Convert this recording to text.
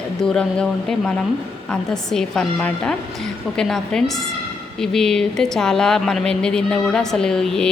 దూరంగా ఉంటే మనం అంత సేఫ్ అన్నమాట. ఓకేనా ఫ్రెండ్స్, ఇవి అయితే చాలా మనం ఎన్ని తిన్నా కూడా అసలు.